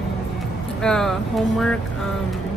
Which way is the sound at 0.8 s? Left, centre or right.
Centre.